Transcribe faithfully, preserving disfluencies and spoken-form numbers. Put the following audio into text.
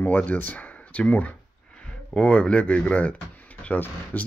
Молодец. Тимур. Ой, в лего играет. Сейчас.